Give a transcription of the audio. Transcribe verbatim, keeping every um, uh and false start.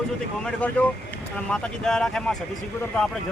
છું તે કોમેન્ટ કરજો. અને માતાજી દયા રાખે, માં સતી સિકોતર, તો આપણે.